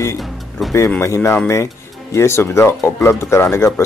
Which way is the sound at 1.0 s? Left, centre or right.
Left.